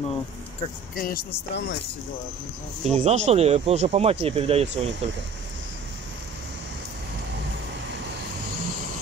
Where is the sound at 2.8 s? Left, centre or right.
Right.